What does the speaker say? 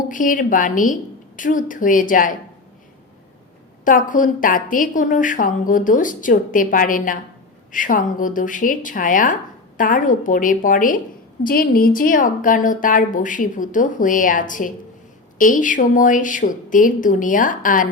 মুখের বাণী ট্রুথ হয়ে যায়, তখন তাতে কোনো সঙ্গদোষ চড়তে পারে না। সঙ্গদোষের ছায়া তার ওপরে পড়ে যে নিজে অজ্ঞানতার বশীভূত হয়ে আছে। এই সময় সত্যের দুনিয়া।